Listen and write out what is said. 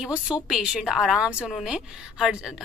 वो so patient, आराम से उन्होंने हर।